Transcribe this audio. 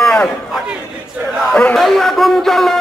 এই আগুন জ্বলে।